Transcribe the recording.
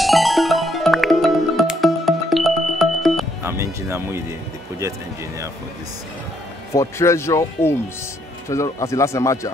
I'm Engineer Muhideen, the project engineer for this. For Treasure Homes, Treasure as Ilasamaja.